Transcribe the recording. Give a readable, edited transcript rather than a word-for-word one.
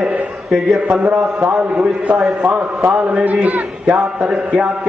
कि ये 15 साल गुज़िश्ता है, 5 साल में भी क्या तरक्कियात।